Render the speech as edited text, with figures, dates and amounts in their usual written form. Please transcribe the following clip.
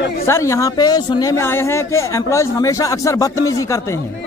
Sir, यहाँ पे सुनने में आया है कि एम्प्लॉयज हमेशा अक्सर बदतमीजी करते हैं।